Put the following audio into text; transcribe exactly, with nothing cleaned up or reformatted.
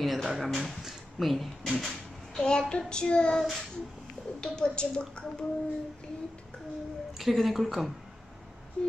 Mâine, draga mea. Mâine, mâine. E atunci, după ce mâncăm, cred că... Cred că ne culcăm.